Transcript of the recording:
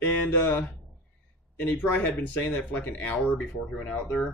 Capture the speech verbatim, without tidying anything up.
And, uh, and he probably had been saying that for like an hour before he went out there.